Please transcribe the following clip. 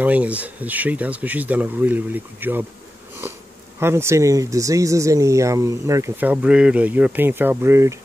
Going as she does, because she's done a really, really good job. I haven't seen any diseases, any American Foulbrood or European Foulbrood.